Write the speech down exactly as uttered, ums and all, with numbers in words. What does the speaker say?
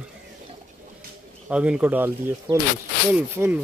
अब इनको डाल दिए full full full.